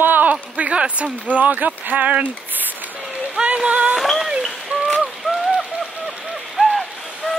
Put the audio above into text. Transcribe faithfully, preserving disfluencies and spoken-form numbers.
Wow, we got some vlogger parents. Hi, Mom.